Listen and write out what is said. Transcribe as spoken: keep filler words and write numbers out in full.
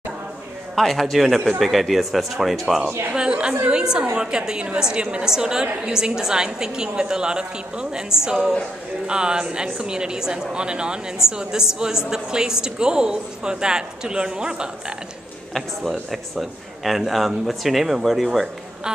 Hi, how'd you end up at Big Ideas Fest twenty twelve? Well, I'm doing some work at the University of Minnesota using design thinking with a lot of people and so um, and communities and on and on. And so this was the place to go for that, to learn more about that. Excellent, excellent. And um, what's your name and where do you work?